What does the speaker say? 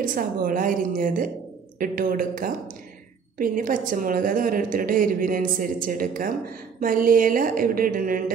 സബോള അരിഞ്ഞത് ഇട്ട് കൊടുക്കാം. പിന്നെ പച്ചമുളക് അത് ഓരോരുത്തരുടെ എരിവിനനുസരിച്ച് എടുക്കാം. മല്ലിയില ഇവിടെ ഇടുന്നുണ്ട്.